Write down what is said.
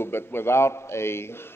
But without a